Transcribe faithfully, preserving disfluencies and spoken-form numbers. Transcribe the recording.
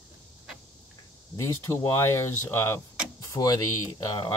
These two wires are for the uh,